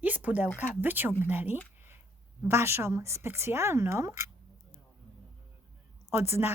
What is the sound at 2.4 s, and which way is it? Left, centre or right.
Speech, right.